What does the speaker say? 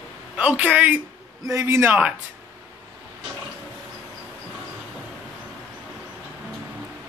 Okay, maybe not.